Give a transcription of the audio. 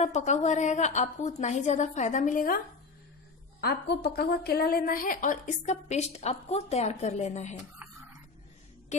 पका हुआ रहेगा आपको उतना ही ज़्यादा फायदा मिलेगा। आपको पका हुआ केला लेना है और इसका पेस्ट आपको तैयार कर लेना है।